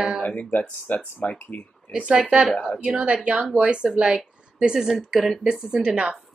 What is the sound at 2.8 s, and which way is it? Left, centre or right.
Speech, centre.